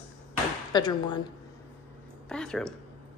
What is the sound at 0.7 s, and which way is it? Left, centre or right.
Speech, centre.